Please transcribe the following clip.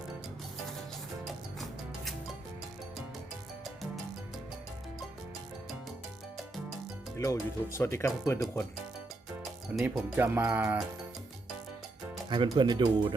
Hello YouTube สวัสดีครับเพื่อนๆทุกคน วันนี้ผมจะมา ให้เพื่อนๆได้ดู